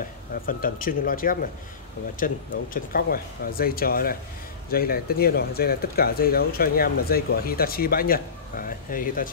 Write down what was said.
Này, phần tần chuyên cho loa chép này, và chân đấu chân cóc này, và dây chờ này. Dây này tất nhiên rồi, dây này tất cả dây đấu cho anh em là dây của Hitachi bãi Nhật. Đấy, Hitachi.